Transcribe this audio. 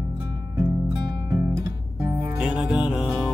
And I got a